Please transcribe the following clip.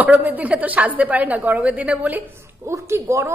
গরমের দিনে তো সাজতে পারি না, গরমের দিনে বলি উহ কি গরম।